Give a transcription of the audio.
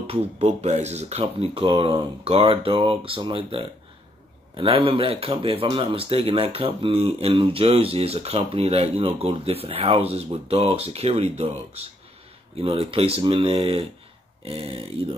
Bulletproof book bags. There's a company called GuardDog or something like that. And I remember that company, if I'm not mistaken, that company in New Jersey is a company that, you know, go to different houses with dogs, security dogs. You know, they place them in there and, you know,